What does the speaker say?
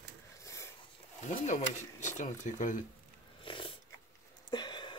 なんでお前下の正解。